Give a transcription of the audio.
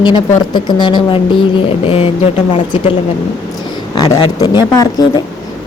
ഇങ്ങനെ പുറത്തേക്കുന്നതാണ് വണ്ടി എഞ്ചോട്ടം വളച്ചിട്ടെല്ലാം വരുന്നത്. അടുത്ത് തന്നെയാണ് പാർക്ക് ചെയ്തത്.